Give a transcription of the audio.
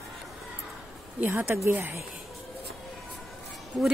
यहाँ तक गया है पूरे।